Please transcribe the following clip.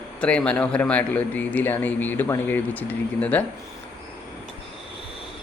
അത്രയും മനോഹരമായിട്ടുള്ള ഒരു രീതിയിലാണ് ഈ വീട് പണി കഴിപ്പിച്ചിട്ടിരിക്കുന്നത്.